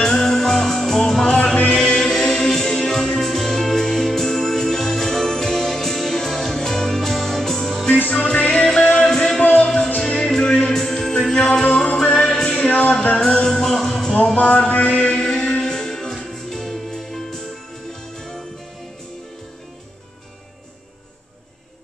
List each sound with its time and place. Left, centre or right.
0.0 s music: centre
8.1 s music: left
9.4 s music: left
10.0 s music: centre
11.5 s music: left
12.3 s music: centre
14.3 s mantra: left
15.2 s music: centre